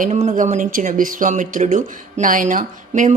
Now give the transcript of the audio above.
వైనమును గమనించిన విశ్వామిత్రుడు, నాయన, మేము